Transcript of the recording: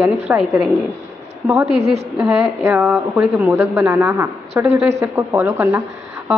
यानी फ्राई करेंगे। बहुत इजी है उकड़ी के मोदक बनाना। हाँ, छोटे छोटे स्टेप को फॉलो करना।